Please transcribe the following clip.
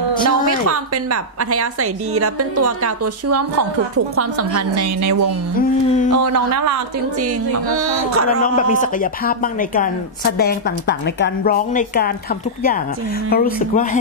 น้องมีความเป็นแบบอัธยาศัยดี แล้วเป็นตัวกาวตัวเชื่อมของทุกๆ ความสัมพันธ์ในวง โอ้น้องน่ารักจริงๆขอ แล้วน้องแบบมีศักยภาพมากในการแสดงต่างๆ ในการร้องในการทำทุกอย่างอะเพราะรู้สึกว่าแฮ